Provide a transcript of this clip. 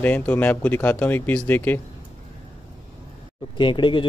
रहे हैं। तो मैं आपको दिखाता हूँ एक पीस दे के। तो केकड़े के जो